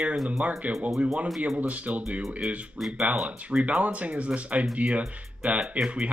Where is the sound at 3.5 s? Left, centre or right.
Right.